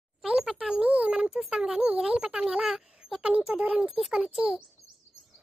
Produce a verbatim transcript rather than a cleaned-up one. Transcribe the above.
రైలు పట్టాలని మనం చూస్తాం కానీ ఈ రైలు పట్టాలని ఎలా ఎక్కడి నుంచో దూరం నుంచి తీసుకొని వచ్చి.